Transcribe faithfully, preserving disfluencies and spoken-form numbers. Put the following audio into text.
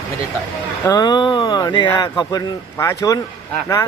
ไม่ได้ต่อย เออนี่ฮะขอบคุณป๋าชุนนะ